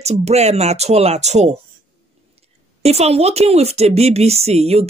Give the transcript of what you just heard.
Brain at all at all. If I'm working with the BBC, you